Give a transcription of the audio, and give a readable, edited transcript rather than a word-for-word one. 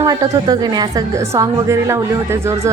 वाटत होतं की नाही, असं सॉन्ग वगैरे लावले होते जोर.